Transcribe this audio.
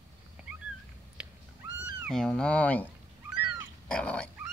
แห้วน้อย แห้วน้อย